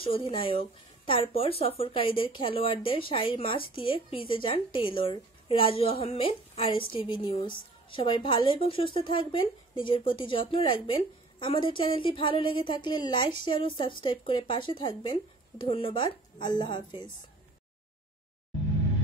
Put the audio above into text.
অধিনায়ক। তারপর সফরকারীদের খেলোয়াড়দের সারির মাঝ দিয়ে ক্রিজে যান Taylor. Raju Ahmed, RSTV news. সবাই ভালো এবং সুস্থ থাকবেন, নিজের প্রতি যত্ন রাখবেন। আমাদের চ্যানেলটি ভালো লেগে থাকলে লাইক, শেয়ার ও সাবস্ক্রাইব করে পাশে থাকবেন। ধন্যবাদ। আল্লাহ হাফেজ।